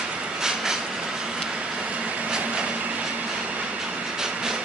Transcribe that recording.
(no speech)